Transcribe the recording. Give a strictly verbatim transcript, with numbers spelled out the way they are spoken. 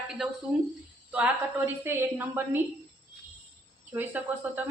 આપી દઉં છું. તો આ કટોરી છે એક નંબરની, જોઈ શકો છો તમે.